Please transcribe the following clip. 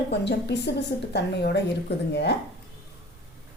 கொஞ்சம் பிசுபிசுப்பு தன்மையோடு இருக்குதுங்க.